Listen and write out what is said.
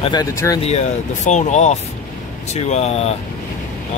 I've had to turn the phone off to